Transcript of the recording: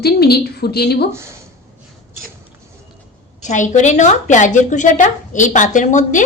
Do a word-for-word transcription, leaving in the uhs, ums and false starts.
তিন মিনিট ফুটিয়ে নিব। ছাই করে নেওয়া পেঁয়াজের কুসাটা এই পাতের মধ্যে।